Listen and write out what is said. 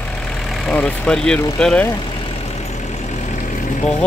और उस पर ये रोटर है। बहुत।